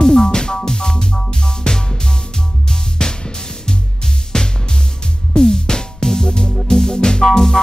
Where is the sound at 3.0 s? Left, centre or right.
Centre.